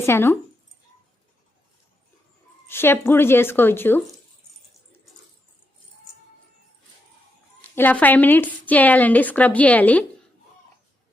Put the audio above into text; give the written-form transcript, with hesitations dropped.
చేశాను. షేప్ కూడా చేసుకోవచ్చు. ఇలా 5 మినిట్స్ చేయాలండి, స్క్రబ్ చేయాలి.